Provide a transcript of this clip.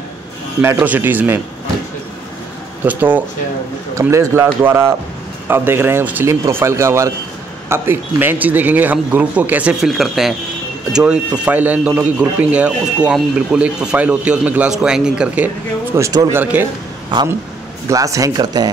Metro cities में। दोस्तों Kamlesh glass द्वारा आप देख रहे हैं स्लिम प्रोफाइल का वर्क। आप एक मेन चीज़ देखेंगे, हम ग्रुप को कैसे फिल करते हैं। जो एक प्रोफाइल है, इन दोनों की ग्रुपिंग है, उसको हम बिल्कुल एक प्रोफाइल होती है उसमें ग्लास को हैंगिंग करके उसको इंस्टॉल करके हम ग्लास हैंग करते हैं।